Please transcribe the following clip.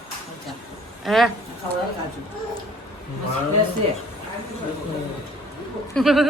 હે.